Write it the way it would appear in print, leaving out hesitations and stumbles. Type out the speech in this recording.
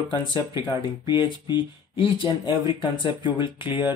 Concept regarding PHP, each and every concept you will clear.